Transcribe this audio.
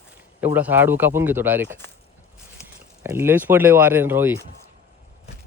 एवढा आडवं कापून घेतो डायरेक्ट. लयच पडलंय वारे राव हे.